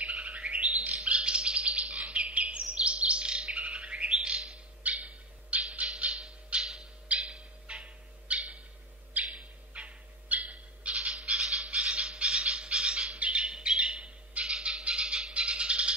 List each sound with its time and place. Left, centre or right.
0.2 s bird: right
4.8 s squawk: right
6.6 s a sound: centre
7.1 s bird: right
11.1 s bird: centre
11.7 s a sound: centre
12.3 s bird: centre
14.7 s a sound: right
15.3 s rattle: right